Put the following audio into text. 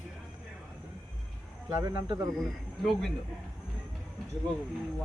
ক্লাবের নামটা তাহলে বলুন। লোকবৃন্দ। যুব।